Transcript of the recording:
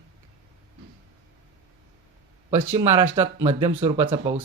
पश्चिम महाराष्ट्रात मध्यम स्वरूपाचा पाऊस.